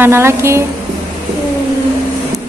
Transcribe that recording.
Mana lagi?